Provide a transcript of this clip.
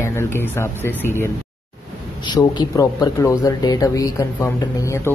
Channel के हिसाब से सीरियल। शो की proper closure date अभी कंफर्म्ड नहीं है, तो।